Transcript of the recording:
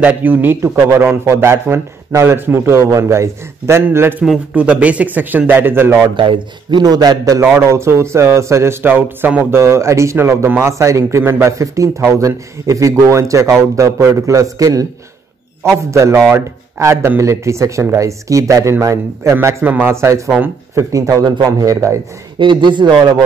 That you need to cover on for that one. Now let's move to one, guys. Then let's move to the basic section, that is the Lord, guys. We know that the Lord also suggests out some of the additional of the mass size increment by 15,000. If we go and check out the particular skill of the Lord at the military section, guys, keep that in mind. Maximum mass size from 15,000 from here, guys. This is all about.